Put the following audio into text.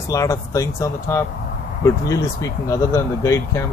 A lot of things on the top, but really speaking, other than the guide camera.